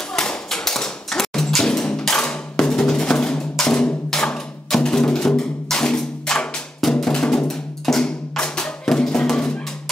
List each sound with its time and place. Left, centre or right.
0.1 s tap: centre
1.7 s music: centre
2.0 s percussion: centre
7.8 s music: centre